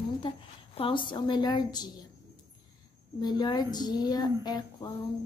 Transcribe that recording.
Qual o seu melhor dia? O melhor dia é quando.